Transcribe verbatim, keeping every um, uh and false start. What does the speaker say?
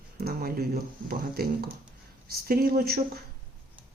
Намалюю багатенько стрілочок.